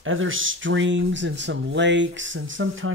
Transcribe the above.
other streams and some lakes, and sometimes